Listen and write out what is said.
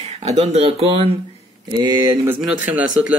אדון דרקון, אני מזמין אתכם לעשות.